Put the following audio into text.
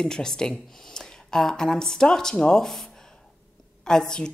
Interesting. And I'm starting off, as you